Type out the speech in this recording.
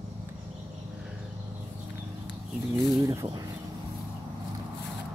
Beautiful.